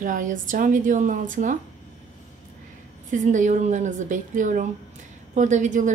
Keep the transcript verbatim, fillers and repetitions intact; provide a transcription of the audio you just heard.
Yazacağım videonun altına. Sizin de yorumlarınızı bekliyorum. Bu arada videoları